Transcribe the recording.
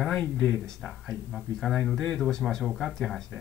かない例でした。はい。うまくいかないのでどうしましょうかっていう話で。